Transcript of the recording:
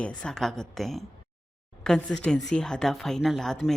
ಸಾಕಾಗುತ್ತೆ. ಕನ್ಸಿಸ್ಟೆನ್ಸಿ ಹದ ಫೈನಲ್ ಆದಮೇಲೆ.